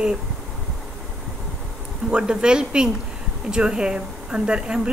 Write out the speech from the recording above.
वो डेवलपिंग जो है अंदर।